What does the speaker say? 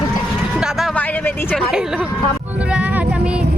দাদা বাইরে বেরিয়ে চলে এলো। বন্ধুরা, আজ আমি।